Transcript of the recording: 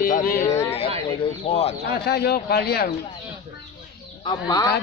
ท่านจะได้แหลมอวยพร ถ้ายกพาเลี้ยง เอาป๋า